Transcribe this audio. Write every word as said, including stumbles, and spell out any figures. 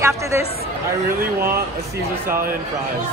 After this. I really want a Caesar salad and fries.